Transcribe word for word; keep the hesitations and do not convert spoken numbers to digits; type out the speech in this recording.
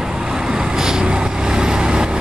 (no speech)